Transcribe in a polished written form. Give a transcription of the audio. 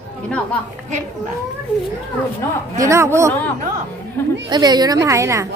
อยู่นอกบ่ เห็น อยู่นอก อยู่นอกบ่ เอ้ยเบลอยู่น้ำไผน่ะ